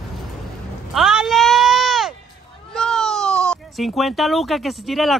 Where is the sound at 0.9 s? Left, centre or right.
Centre.